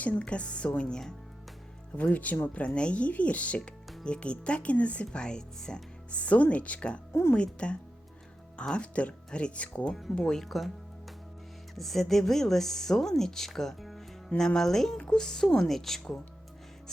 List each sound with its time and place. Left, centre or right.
0.0 s speech: left
2.0 s speech: left
7.1 s a woman's voice: left
7.3 s speech: left
9.8 s speech: centre
11.7 s speech: centre
14.3 s speech: centre